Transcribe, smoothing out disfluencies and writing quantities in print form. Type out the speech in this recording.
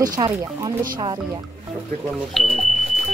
Sharia, only Sharia. Take one more Sharia.